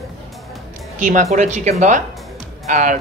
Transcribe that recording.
কিমা করে চিকেন দেওয়া আর।